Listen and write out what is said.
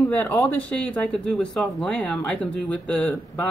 That all the shades I could do with SoftGlam, I can do with the